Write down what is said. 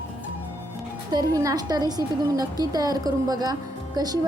तर ही नाश्ता रेसिपी तुम्ही नक्की तयार करून बघा कशी.